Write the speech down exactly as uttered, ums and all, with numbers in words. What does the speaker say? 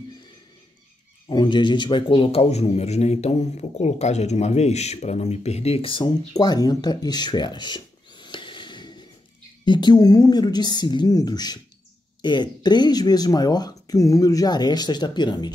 Onde a gente vai colocar os números, né? Então, vou colocar já de uma vez, para não me perder, que são quarenta esferas. E que o número de cilindros é três vezes maior que o número de arestas da pirâmide.